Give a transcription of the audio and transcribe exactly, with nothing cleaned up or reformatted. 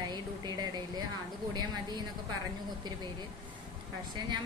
ഡ്യൂട്ടിയുടെ ഇടയിൽ. അത് കൂടിയാൽ മതി എന്നൊക്കെ പറഞ്ഞു ഒത്തിരി പേര്. പക്ഷേ ഞാൻ.